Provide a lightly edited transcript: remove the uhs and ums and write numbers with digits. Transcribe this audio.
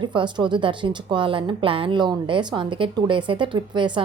First రోజు దర్శించుకోవాలని ప్లాన్లో ఉండే. సో అందుకే 2 డేస్ అయితే ట్రిప్ వేసాను.